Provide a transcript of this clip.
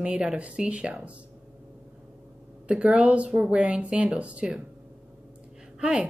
made out of seashells. The girls were wearing sandals too. Hi,